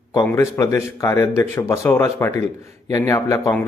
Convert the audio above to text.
काँग्रेस प्रदेश कार्याध्यक्ष बसवराज पाटील यांनी आपल्या काँग्रेस.